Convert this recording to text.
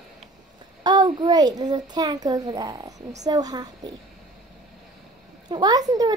Oh great, there's a tank over there. I'm so happy. Why isn't there a